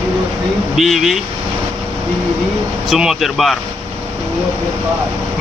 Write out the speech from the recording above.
BV 7412. 7412.